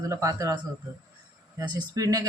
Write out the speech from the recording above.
बाजूला पातळ असं होतं. हे असे स्पीडने.